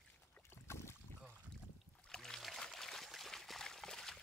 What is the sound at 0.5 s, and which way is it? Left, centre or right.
Boat, left.